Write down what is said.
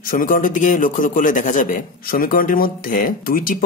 সমীকরণটির দিকে লক্ষ্য করলে দেখা যাবে সমীকরণটির মধ্যে দুইটি